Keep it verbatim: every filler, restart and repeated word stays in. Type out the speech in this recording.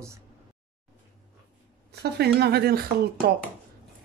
صافي هنا غادي نخلطو.